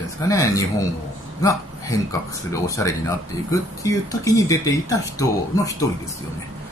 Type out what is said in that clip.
ですかね、日本が変革する、おしゃれになっていくっていう時に出ていた人の一人ですよね。